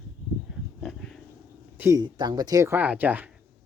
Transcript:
ที่ต่างประเทศเขาอาจจะ